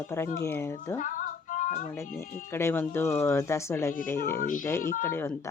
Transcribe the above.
ಪರಂಗಿ ಅದು ಹಾಗೆ ಮಾಡಿದ್ನಿ. ಈ ಕಡೆ ಒಂದು ದಾಸವಾಳ ಗಿಡ ಇದೆ, ಈ ಕಡೆ ಒಂದು.